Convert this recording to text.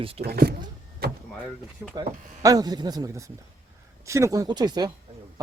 수 있도록 하겠습니다. 좀 아래를 좀 치울까요? 아니요, 괜찮습니다. 괜찮습니다. 키는 꽂혀 있어요? 아니, 여기.